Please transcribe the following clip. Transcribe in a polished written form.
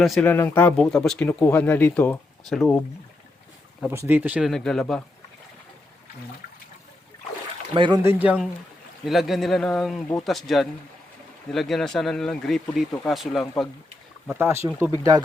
Lang sila ng tabo tapos kinukuha na dito sa loob. Tapos dito sila naglalaba. Ayan. Mayroon din diyang nilagyan nila ng butas dyan. Nilagyan na sana nilang gripo dito, kaso lang pag mataas yung tubig dagat.